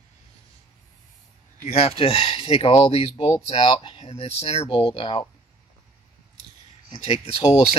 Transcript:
You have to take all these bolts out and this center bolt out and take this whole